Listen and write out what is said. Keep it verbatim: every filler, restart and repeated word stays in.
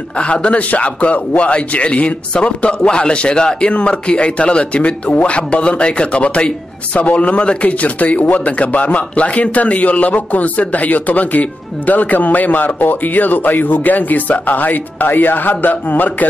Haddana shacabka waa ay jecel yihiin. Sababta waxaa la sheegaa in markii ay talada timid wax badan ay ka qabatay saboolnimada ka jirtay waddanka Baarma. Laakiin tan iyo laba kun saddex iyo tobankii dalka Myanmar oo iyadu ay hoggaankiisa ahayd ayaa hadda mar kale.